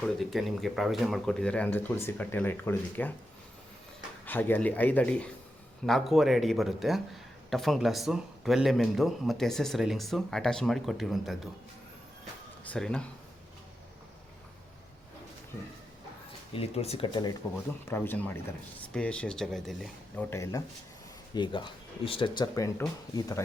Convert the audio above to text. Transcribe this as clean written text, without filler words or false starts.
ಇಟ್ಕೊಳ್ಳೋದಕ್ಕೆ ನಿಮಗೆ ಪ್ರಾವಿಷನ್ ಮಾಡಿಕೊಟ್ಟಿದ್ದಾರೆ, ಅಂದರೆ ತುಳಸಿ ಕಟ್ಟೆ ಎಲ್ಲ ಇಟ್ಕೊಳ್ಳೋದಕ್ಕೆ. ಹಾಗೆ ಅಲ್ಲಿ 5 ಅಡಿ, 4.5 ಅಡಿ ಬರುತ್ತೆ. ಟಫನ್ ಗ್ಲಾಸು 12 mmದು ಮತ್ತು SS railings attach ಮಾಡಿ ಕೊಟ್ಟಿರುವಂಥದ್ದು, ಸರಿನಾ? ಇಲ್ಲಿ ತುಳಸಿ ಕಟ್ಟೆಲ್ಲ ಇಟ್ಕೋಬೋದು, ಪ್ರಾವಿಷನ್ ಮಾಡಿದ್ದಾರೆ. ಸ್ಪೇಷಿಯಸ್ ಜಾಗ ಇದೆ ಇಲ್ಲಿ, ಡೌಟೇ ಇಲ್ಲ. ಈಗ ಈ ಸ್ಟ್ರಕ್ಚರ್ ಪೇಂಟು ಈ ಥರ.